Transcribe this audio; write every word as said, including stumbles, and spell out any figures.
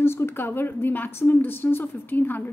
Could cover the maximum distance of fifteen hundred.